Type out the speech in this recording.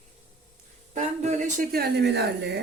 Ben böyle şekerlemelerle.